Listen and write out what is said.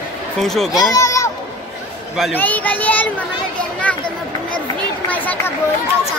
Foi um jogão. Valeu. E aí, galera, meu nome é Bernardo, é meu primeiro vídeo, mas acabou, então tchau.